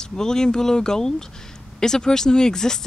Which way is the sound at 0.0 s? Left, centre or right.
Left.